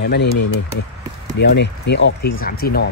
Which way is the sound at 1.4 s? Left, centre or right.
Left.